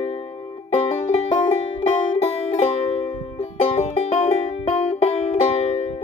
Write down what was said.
(no speech)